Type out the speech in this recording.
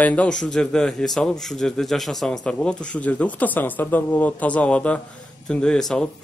Айында ушул жерде эс алып, ушул жерде жашасаңыздар болот, ушул жерде уктасаңыздар да болот, таза абада түндө эс алып.